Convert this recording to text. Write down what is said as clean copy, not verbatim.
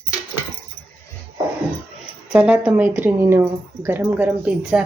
चला तर मैत्रिणीनं, गरम गरम पिझ्झा.